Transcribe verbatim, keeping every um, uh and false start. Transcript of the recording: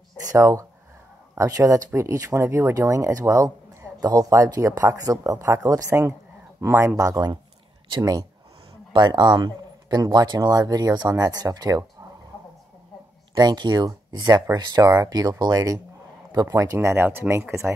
So I'm sure that's what each one of you are doing as well. The whole five G apocalypse, apocalypse thing, mind-boggling to me. But, um, been watching a lot of videos on that stuff too. Thank you, Zephyr Star, beautiful lady, for pointing that out to me, 'cause I